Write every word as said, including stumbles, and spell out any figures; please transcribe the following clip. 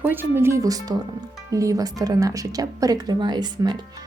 Потім ліву сторону. Ліва сторона життя перекриває смерть.